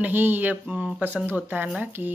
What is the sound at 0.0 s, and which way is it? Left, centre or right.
Speech, right.